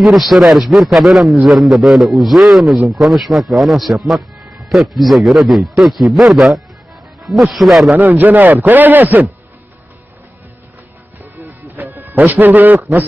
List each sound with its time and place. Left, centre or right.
0.0 s a man's voice: centre
7.9 s a man's voice: right
11.4 s music: right